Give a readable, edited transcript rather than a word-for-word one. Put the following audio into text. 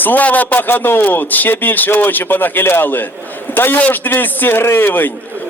Слава пахану! Ще більше очі понахиляли. Даєш 200 гривень.